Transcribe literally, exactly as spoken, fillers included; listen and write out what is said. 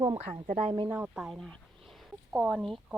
ท่วมขังจะได้ไม่เน่าตายนะคะ กอนี้ก